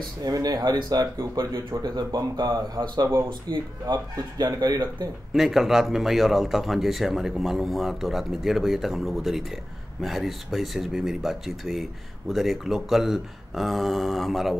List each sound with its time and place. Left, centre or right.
0.2 s speech: right
3.3 s speech: right
3.8 s speech: right
5.3 s speech: centre